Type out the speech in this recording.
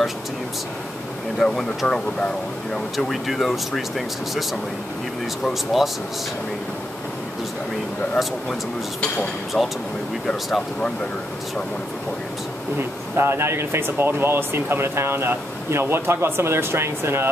Special teams and win the turnover battle. You know, until we do those three things consistently, even these close losses, I mean, that's what wins and loses football games. Ultimately, we've got to stop the run better and start winning football games. Mm-hmm. Now you're going to face a Baldwin Wallace team coming to town. You know, talk about some of their strengths and